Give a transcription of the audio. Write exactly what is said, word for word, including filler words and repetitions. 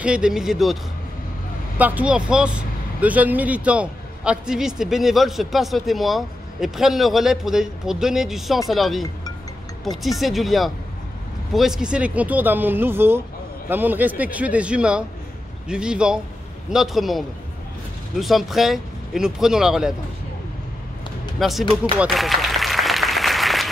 Créer des milliers d'autres. Partout en France, de jeunes militants, activistes et bénévoles se passent le témoin et prennent le relais pour, des, pour donner du sens à leur vie, pour tisser du lien, pour esquisser les contours d'un monde nouveau, d'un monde respectueux des humains, du vivant, notre monde. Nous sommes prêts et nous prenons la relève. Merci beaucoup pour votre attention.